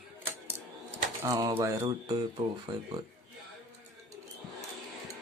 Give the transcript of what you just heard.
ആ വയറ് വിട്ട് ഇപ്പോൾ ഓഫായി പോയി.